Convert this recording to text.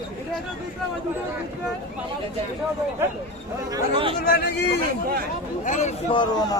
সর্বনাশ।